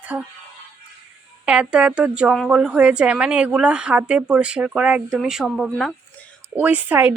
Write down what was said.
এত এত জঙ্গল হয়ে যায়, মানে এগুলো হাতে পরিষ্কার করা একদমই সম্ভব না। ওই সাইড।